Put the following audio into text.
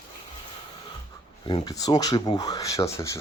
Він підсохший був. Зараз я.